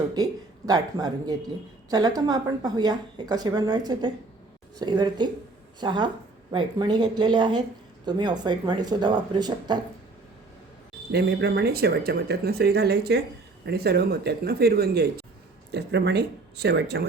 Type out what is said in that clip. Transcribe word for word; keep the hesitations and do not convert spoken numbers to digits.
शेवटी गाठ मारून घेतली. चला तर मग आपण पाहूया हे कसे बनवायचे ते. सुईवरती सहा व्हाईट मणी घेतलेले आहेत. तुम्ही ऑफ व्हाईट मणीसुद्धा वापरू शकतात. नेहमीप्रमाणे शेवटच्या मोत्यातनं सुई घालायची आणि सर्व मोत्यातनं फिरवून घ्यायचे. त्याचप्रमाणे शेवटच्या.